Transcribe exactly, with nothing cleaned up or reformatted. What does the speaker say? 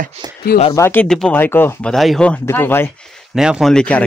और बाकी दीपू भाई को बधाई हो, दीपू भाई नया फोन लेके आ।